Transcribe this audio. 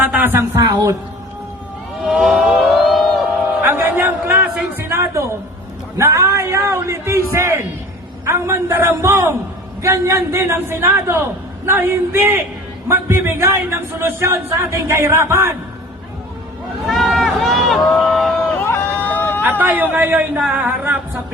Tataas ang sahod. Ang ganyang klaseng Senado na ayaw litisin ang mandarambong, ganyan din ang Senado na hindi magbibigay ng solusyon sa ating kahirapan. At tayo ngayon nahaharap sa